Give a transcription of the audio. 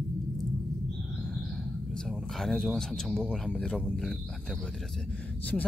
그래서 오늘 간에 좋은 산청목을 한번 여러분들한테 보여드렸어요.